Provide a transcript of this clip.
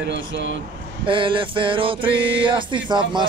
Ελευθεροτρία στη θαυμασία.